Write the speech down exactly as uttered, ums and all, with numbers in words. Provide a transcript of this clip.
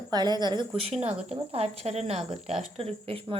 ಪಾಳೆಗಾರರಿಗೆ ಖುಷಿನೂ ಆಗುತ್ತೆ ಮತ್ತು ಆಶ್ಚರ್ಯನೂ ಆಗುತ್ತೆ. ಅಷ್ಟು ರಿಕ್ವೆಸ್ಟ್.